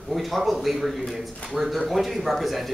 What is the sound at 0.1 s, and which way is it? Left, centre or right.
A man's voice, centre.